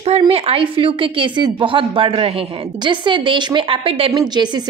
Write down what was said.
भर में eye flu के केसेस बहुत बढ़ रहे हैं, जिससे देश में एपिडेमिक जैसी।